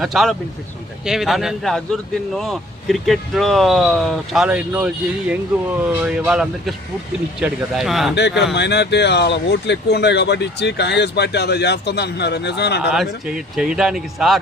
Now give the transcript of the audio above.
చాలా బెనిఫిట్స్ ఉంటాయి. ఏ విధంగా? కానీ అంటే అజరుద్దీన్ క్రికెట్లో చాలా ఎన్నో చేసి యంగ్ వాళ్ళందరికీ స్ఫూర్తిని ఇచ్చాడు కదా ఆయన. అంటే ఇక్కడ మైనార్టీ వాళ్ళ ఓట్లు ఎక్కువ ఉన్నాయి కాబట్టి ఇచ్చి కాంగ్రెస్ పార్టీ అలా చేస్తుంది అంటున్నారు, నిజమేనంటారా మీరు? చేయడానికి సార్.